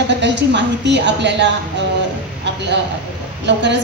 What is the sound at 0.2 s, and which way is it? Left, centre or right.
A woman's voice, right.